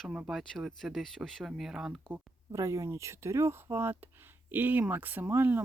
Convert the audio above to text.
Що ми бачили, це десь о 7 ранку в районі 4 Вт. І максимально.